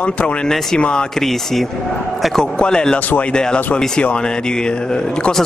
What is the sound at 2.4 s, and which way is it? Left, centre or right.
Speech, centre.